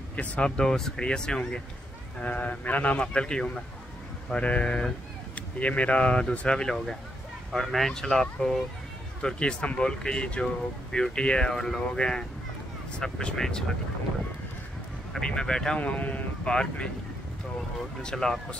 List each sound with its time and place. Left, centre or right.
0.1 s speech: centre
15.1 s speech: centre
15.8 s speech: left
18.0 s speech: centre